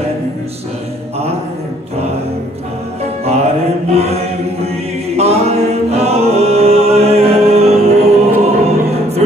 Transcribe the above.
I am tired, I am weak, I am old.